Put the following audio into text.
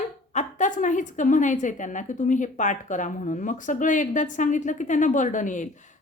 आत्ताच नाहीच म्हणायचं आहे त्यांना की तुम्ही हे पाठ करा म्हणून. मग सगळं एकदाच सांगितलं की त्यांना बर्डन येईल.